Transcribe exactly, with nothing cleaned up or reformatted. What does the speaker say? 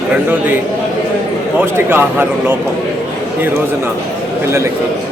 రెండోది పౌష్టికాహారం లోపం ఈ రోజున పిల్లలకి.